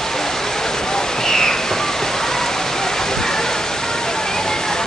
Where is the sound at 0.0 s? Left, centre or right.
Centre.